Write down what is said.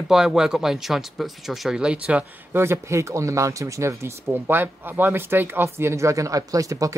By where I got my enchanted books, which I'll show you later. There is a pig on the mountain which never despawned. By mistake, after the Ender Dragon, I placed a bucket.